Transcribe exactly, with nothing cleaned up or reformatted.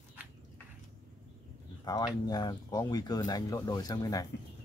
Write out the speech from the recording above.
Pháo anh có nguy cơ là anh lộn đồi sang bên này.